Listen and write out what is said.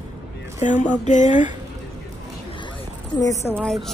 Them up there. Miss Elijah.